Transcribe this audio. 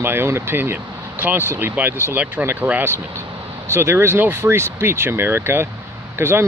My own opinion, constantly by this electronic harassment. So there is no free speech, America, because I'm